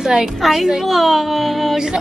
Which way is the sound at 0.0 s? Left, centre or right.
Centre.